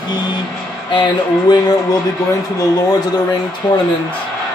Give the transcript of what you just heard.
He and Winger will be going to the Lords of the Ring tournament.